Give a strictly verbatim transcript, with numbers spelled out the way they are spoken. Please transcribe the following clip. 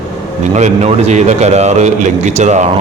നിങ്ങൾ എന്നോട് ചെയ്ത കരാറ് ലംഘിച്ചതാണോ?